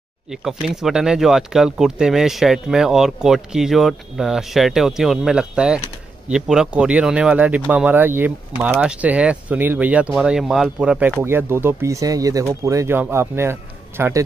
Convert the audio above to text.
ये cufflinks button है जो आजकल कुर्ते में, शर्ट में और कोट की जो शर्टें होती हैं उनमें लगता है। ये पूरा कोरियर होने वाला है डिब्बा हमारा। ये महाराष्ट्र से है सुनील भैया, तुम्हारा ये माल पूरा पैक हो गया। दो दो पीस हैं, ये देखो पूरे जो आपने छांटे।